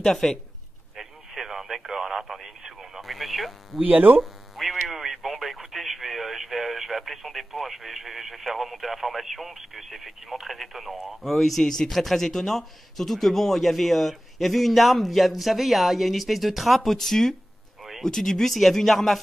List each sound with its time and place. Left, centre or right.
0.0 s speech: centre
0.9 s radio: centre
3.8 s speech: right
4.2 s radio: centre
11.6 s speech: centre
18.5 s speech: centre